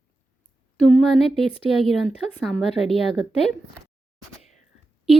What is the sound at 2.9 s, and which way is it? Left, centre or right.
Speech, left.